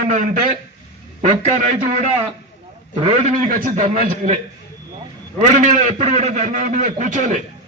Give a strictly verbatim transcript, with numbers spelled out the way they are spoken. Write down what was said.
ఉంటే ఒక్క రైతు కూడా రోడ్డు మీదకి వచ్చి ధర్నాలు చేయలే. రోడ్డు మీద ఎప్పుడు కూడా ధర్నాల మీద కూర్చోలే.